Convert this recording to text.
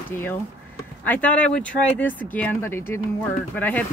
Deal. I thought I would try this again, but it didn't work. But I had